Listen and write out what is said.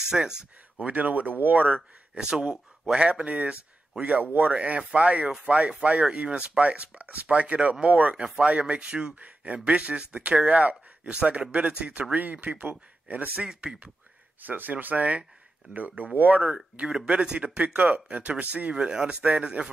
Sense when we're dealing with the water. And so what happened is when you got water and fire, fire even spike it up more, and fire makes you ambitious to carry out your psychic ability to read people and to see people. So see what I'm saying? And the water give you the ability to pick up and to receive it and understand this information.